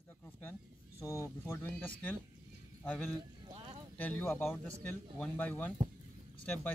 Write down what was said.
The Crufton. So before doing the skill, I will tell you about the skill one by one, step by